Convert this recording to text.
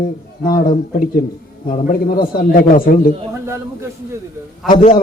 നാടകം പഠിക്കുന്നുണ്ട്. നാടകം പഠിക്കുന്ന സൺഡേ ക്ലാസ്സുകളുണ്ട്. അത്.